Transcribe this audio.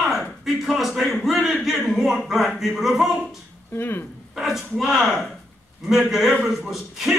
Because they really didn't want black people to vote. That's why Medgar Evers was killed.